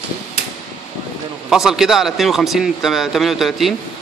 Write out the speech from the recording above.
فصل كده على 52 38.